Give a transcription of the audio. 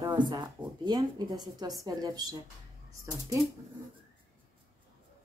Roza ubijem i da se to sve ljepše stopi.